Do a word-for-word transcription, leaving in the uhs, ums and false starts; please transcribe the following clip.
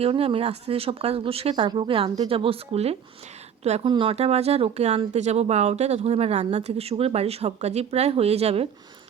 আমি আস্তে আস্তে সব কাজগুলো সেরে তারপর ওকে আনতে যাবো স্কুলে। তো এখন নটা বাজার, ওকে আনতে যাবো বারোটায়। ততক্ষণ আমার রান্না থেকে শুরু করে বাড়ির সব কাজই প্রায় হয়ে যাবে।